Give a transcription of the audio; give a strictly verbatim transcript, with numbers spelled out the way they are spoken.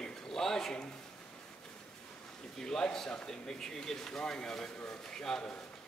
You're collaging, if you like something, make sure you get a drawing of it or a shot of it.